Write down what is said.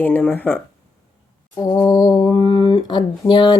ನಮಃ. ಓಂ ಅಜ್ಞಾನ.